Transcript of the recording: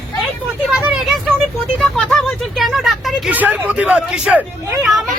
এই প্রতিবাদের এগেইনস্টে উনি প্রতিটা কথা বলছেন, কেন ডাক্তারি? কিসের প্রতিবাদ? কিসের? এই আমাদের।